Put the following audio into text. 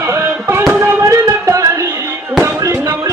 पाहुणावर नटारी नवरी नवरी.